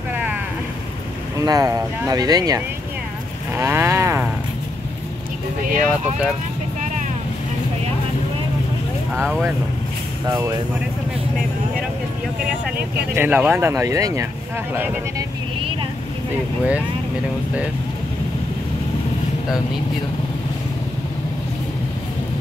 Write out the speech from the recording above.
Para una navideña. Ah. Dice que ya va a tocar. Van a empezar a ensayar más luego, pues. Ah, bueno. Está bueno. Por eso me dijeron que si yo quería salir, que en la banda navideña. Ah, tenía que tener mi lira. Sí, pues, miren ustedes. Está nítido.